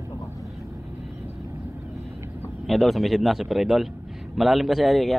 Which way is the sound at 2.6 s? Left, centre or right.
Centre.